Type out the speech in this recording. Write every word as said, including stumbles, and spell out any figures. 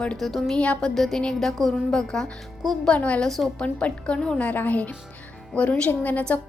आवडतं. तुम्ही या पद्धतीने एकदा करून बघा, खूप बनवायला सोपं, पटकन होणार आहे. वरून शेंगदाण्याचा.